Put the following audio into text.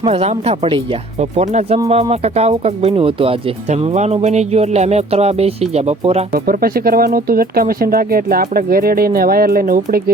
જામઠા પડી ગયા. બપોરના જમવામાં કાંઈક આવું કાંઈક બન્યું હતું. આજે જમવાનું બની ગયું એટલે અમે કરવા બેસી ગયા બપોરા. બપોર પછી કરવાનું હતું ઝટકા મશીન રાગે, એટલે આપણે ગરેડીને વાયર લઈને ઉપડી.